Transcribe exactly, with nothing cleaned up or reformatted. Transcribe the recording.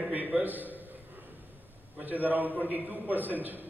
Papers, which is around twenty-two percent.